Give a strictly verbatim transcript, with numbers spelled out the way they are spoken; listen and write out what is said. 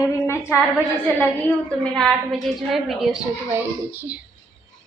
अभी मैं चार बजे से लगी हूँ तो मेरा आठ बजे जो है वीडियो शूट हुआ है। देखिए।